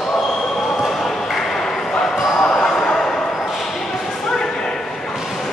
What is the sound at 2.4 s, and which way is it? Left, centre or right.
Basketball bounce, left.